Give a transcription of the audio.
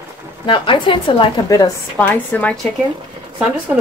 Now I tend to like a bit of spice in my chicken, so I'm just going to